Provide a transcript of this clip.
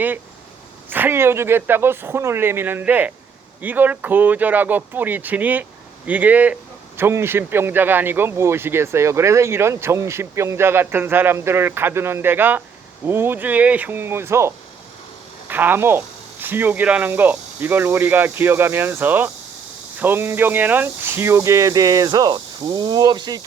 살려주겠다고 손을 내미는데 이걸 거절하고 뿌리치니 이게 정신병자가 아니고 무엇이겠어요. 그래서 이런 정신병자 같은 사람들을 가두는 데가 우주의 형무소, 감옥, 지옥이라는 거, 이걸 우리가 기억하면서 성경에는 지옥에 대해서 수없이